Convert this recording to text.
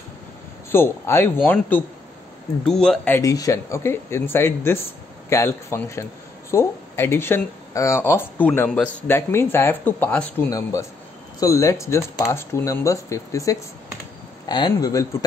So I want to do a addition, okay, inside this calc function. So addition of two numbers, that means I have to pass two numbers. So let's just pass two numbers, 56, and we will put